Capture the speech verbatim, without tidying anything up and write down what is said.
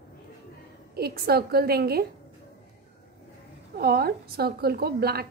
एक सर्कल देंगे और सर्कल को ब्लैक।